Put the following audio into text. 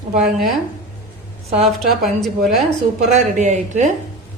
பாருங்கள், சாஃப்டாக பஞ்சு போல் சூப்பராக ரெடி ஆகிட்டு.